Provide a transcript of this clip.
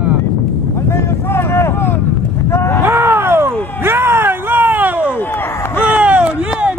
¡Al medio solo! ¡Gol! ¡Bien, gol! ¡Gol! ¡Bien!